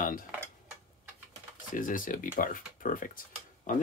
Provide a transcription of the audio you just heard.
See, this will be perfect. On